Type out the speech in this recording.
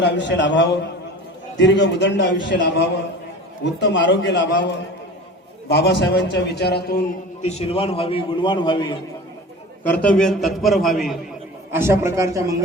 आयुष्य लाभावं, दीर्घ उदंड आयुष्य लाभावं, उत्तम आरोग्य लाभावं. बाबासाहेबांच्या विचारातून ती शीलवान व्हावी, गुणवान व्हावी, कर्तव्य तत्पर व्हावी, अशा प्रकारच्या मंगल.